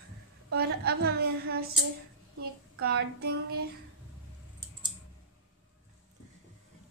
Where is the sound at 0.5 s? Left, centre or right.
Right.